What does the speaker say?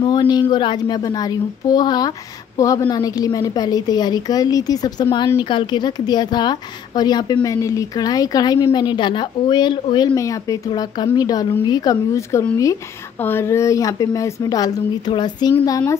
Morning. और आज मैं बना रही हूँ पोहा। पोहा बनाने के लिए मैंने पहले ही तैयारी कर ली थी, सब सामान निकाल के रख दिया था। और यहाँ पे मैंने ली कढ़ाई। कढ़ाई में मैंने डाला ऑयल। ऑयल मैं यहाँ पे थोड़ा कम ही डालूँगी, कम यूज़ करूँगी। और यहाँ पे मैं इसमें डाल दूँगी थोड़ा सींग दाना।